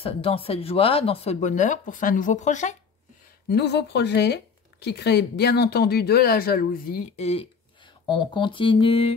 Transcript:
Dans cette joie, dans ce bonheur pour un nouveau projet. Nouveau projet qui crée bien entendu de la jalousie et on continue.